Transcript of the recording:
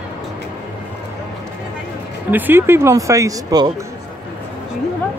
And a few people on Facebook.